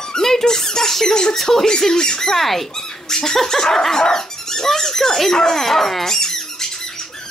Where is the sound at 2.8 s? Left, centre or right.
Centre.